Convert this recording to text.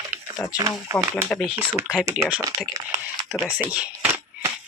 তো তার জন্য কমপ্ল্যানটা বেশি স্যুট খায় পিডিয়াশিওর থেকে। তো ব্যাস এই।